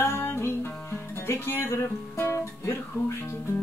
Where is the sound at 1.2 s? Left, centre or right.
Left.